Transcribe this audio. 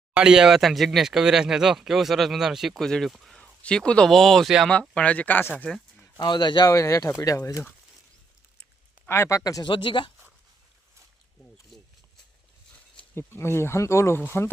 વાડી આવ્યા હતા ને જિજ્ઞેશ કવિરાજને તો કેવું સરસ મજાનું શીકું જડ્યું. શીકું તો બહુ છે આમાં, પણ હજી કાસા છે. આ બધા જાવ હોય ને હેઠા પીડ્યા હોય. જો આ પાકલ છે, સોજી કા ઓલું.